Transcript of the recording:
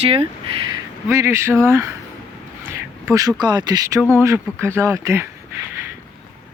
Ще вирішила пошукати, що можу показати.